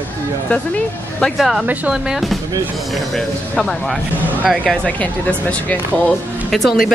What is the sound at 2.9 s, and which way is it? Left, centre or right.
Speech, centre.